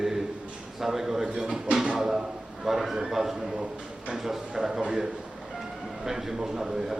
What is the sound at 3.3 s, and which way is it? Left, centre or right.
Speech, right.